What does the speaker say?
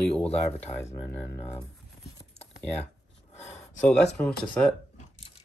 Old advertisement, and yeah. So that's pretty much the set.